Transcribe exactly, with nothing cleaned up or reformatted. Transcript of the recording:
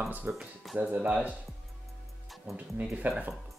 Ist wirklich sehr, sehr leicht. Und mir gefällt einfach